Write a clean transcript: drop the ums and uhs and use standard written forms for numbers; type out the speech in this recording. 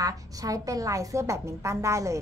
ใช้เป็นลายเสื้อแบดมินตันได้เลย